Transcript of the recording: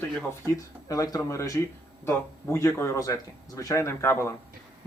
Його вхід електромережі до будь-якої розетки звичайним кабелем.